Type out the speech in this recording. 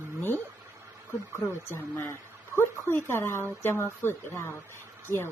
นี้ คุณครูจะมาพูดคุยกับเราจะมาฝึกเราเกี่ยว